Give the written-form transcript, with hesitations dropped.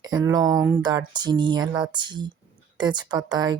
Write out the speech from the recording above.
Long, দারচিনি, এলাচি, তেজপাতা।